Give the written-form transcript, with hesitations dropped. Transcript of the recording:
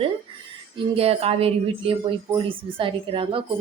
இங்கே காவேரி வீட்லேயே போய் போலீஸ் விசாரிக்கிறாங்க.